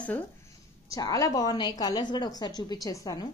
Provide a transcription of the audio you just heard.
చాలా బాగున్నాయి. కలర్స్ కూడా ఒకసారి చూపించేస్తాను.